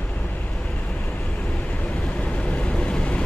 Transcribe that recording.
(no speech)